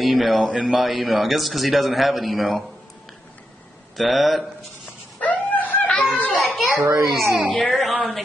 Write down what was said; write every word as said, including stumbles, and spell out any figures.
Email in my email. I guess it's because he doesn't have an email. That is crazy. You're on the